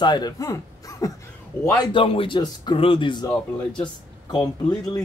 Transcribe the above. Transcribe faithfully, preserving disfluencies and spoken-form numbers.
Decided, hmm, why don't we just screw this up? Like just completely.